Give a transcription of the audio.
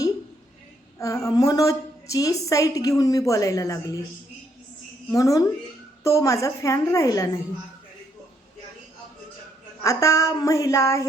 मनोजची site घेऊन मी बोलायला लागली, म्हणून तो माझा फॅन राहिला नाही. आता महिला.